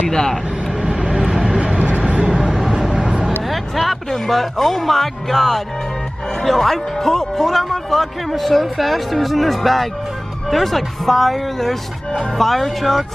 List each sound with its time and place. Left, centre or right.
0.1 s speech: centre
0.8 s vehicle: right
2.4 s vehicle: centre
2.9 s vehicle: right
3.4 s music: centre
4.1 s speech: centre